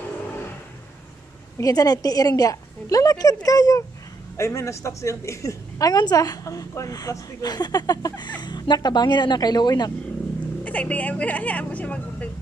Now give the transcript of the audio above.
Ginsay na tiiring dia. Lala, cute kayo. Ay, may na-stuck siyang tiil. Ang unsa? Ang kon plastic. Nak, tabangin na kay luoy nak. Ay, di ay mo siya mag.